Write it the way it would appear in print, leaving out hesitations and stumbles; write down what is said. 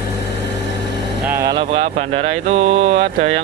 Nah, kalau ke bandara itu ada yang